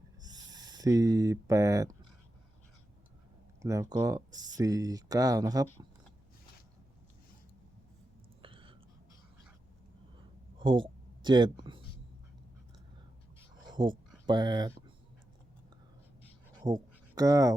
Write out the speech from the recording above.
48 แล้วก็ 49 นะครับ 67 68 69